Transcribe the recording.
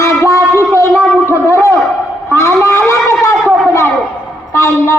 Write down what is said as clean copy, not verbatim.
राजाची सेना मुठ भरो, खानाला कसा थोपणारो? काय.